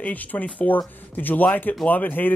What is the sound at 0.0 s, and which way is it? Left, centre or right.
Speech, left.